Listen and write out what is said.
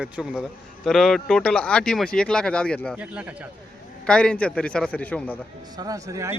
शुभम दादा, तर टोटल आठही म्हशी 1 लाखाच्या आत घेतला? 1 लाखाच्या आत. काय रेंज आहे तरी सरासरी शुभम दादा? सरासरी.